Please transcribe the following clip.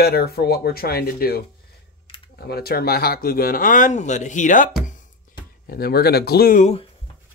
Better for what we're trying to do. I'm going to turn my hot glue gun on, let it heat up, and then we're going to glue.